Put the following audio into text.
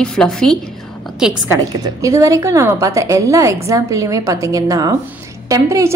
Fluffy cakes கிடைக்குது. இது வரைக்கும் நம்ம பார்த்த எல்லா எக்ஸாம்பிள்லையுமே பார்த்தீங்கன்னா டெம்பரேச்சர்.